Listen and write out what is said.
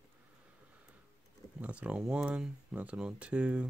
Nothing on 1, nothing on 2.